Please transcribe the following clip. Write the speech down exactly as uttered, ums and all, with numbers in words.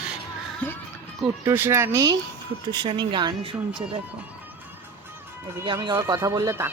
কুট্টুস রানী, কুট্টুস রানী গান শুনছে দেখো। এদিকে আমি আবার কথা বললে।